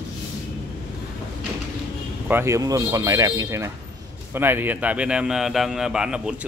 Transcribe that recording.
Quá hiếm luôn một con máy đẹp như thế này. Con này thì hiện tại bên em đang bán là 4 triệu.